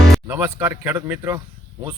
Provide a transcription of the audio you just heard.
નમસ્કાર ખેડૂત મિત્રો, હું